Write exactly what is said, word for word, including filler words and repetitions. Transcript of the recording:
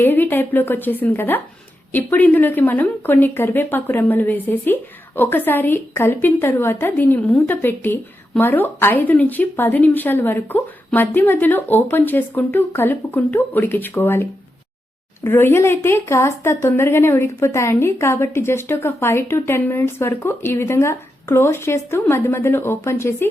Gravy టైప్లోకి వచ్చేసింది కదా. ఇప్పుడు ఇందులోకి మనం కొన్ని కరివేపాకు రెమ్మలు వేసేసి ఒకసారి కలిపిన తరువాత దీన్ని మూత పెట్టి మరో ఐదు నుంచి పది నిమిషాల వరకు మధ్య మధ్యలో ఓపెన్ చేసుకుంటూ కలుపుకుంటూ ఉడికించుకోవాలి. రొయ్యలైతే కాస్త తొందరగానే ఉడికిపోతాయండి. కాబట్టి జస్ట్ ఒక five to ten minutes వరకు ఈ విధంగా క్లోజ్ చేస్తూ మధ్య మధ్యలో ఓపెన్ చేసి.